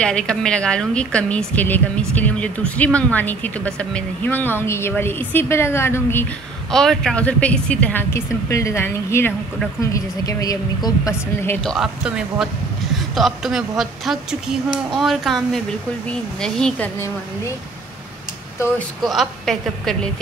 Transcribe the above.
Direct अब मैं लगा लूँगी कमीज़ के लिए। कमीज़ के लिए मुझे दूसरी मंगवानी थी, तो बस अब मैं नहीं मंगवाऊँगी, ये वाली इसी पे लगा दूँगी और ट्राउज़र पे इसी तरह की सिंपल डिज़ाइनिंग ही रखूँगी जैसे कि मेरी अम्मी को पसंद है। तो अब तो मैं बहुत थक चुकी हूँ और काम मैं बिल्कुल भी नहीं करने वाली, तो इसको अब पैकअप कर लेते।